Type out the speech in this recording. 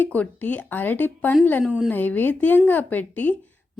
కొట్టి అరటి పండ్లను నైవేద్యంగా పెట్టి.